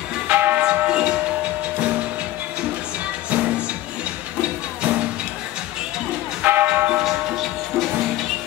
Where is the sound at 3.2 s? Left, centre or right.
Right.